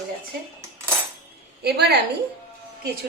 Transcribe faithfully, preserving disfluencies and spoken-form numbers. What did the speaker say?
গেছে। এবার আমি কিছু।